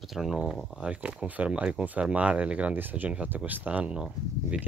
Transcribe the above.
Potranno riconfermare le grandi stagioni fatte quest'anno. Vediamo.